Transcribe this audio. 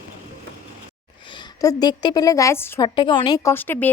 তো দেখতে পেলে গাইস, শর্টটাকে অনেক কষ্টে বের।